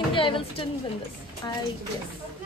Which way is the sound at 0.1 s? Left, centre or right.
Centre.